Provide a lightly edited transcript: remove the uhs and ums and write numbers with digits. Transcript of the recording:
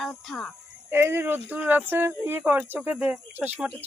থাক। এই যে রোদ্দুর আছে, ইয়ে কর, চোখে দে চশমাটা।